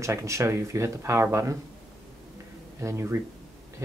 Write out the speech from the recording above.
Which I can show you if you hit the power button and then you